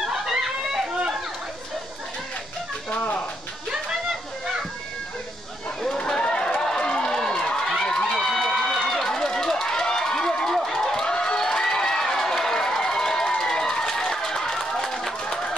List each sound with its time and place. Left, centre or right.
0.0 s a sound: centre
2.9 s speech: left
6.2 s run: left
7.6 s run: centre
10.4 s crowd: centre
15.2 s a sound: left